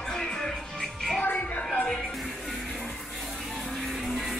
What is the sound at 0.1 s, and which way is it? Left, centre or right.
Music, centre.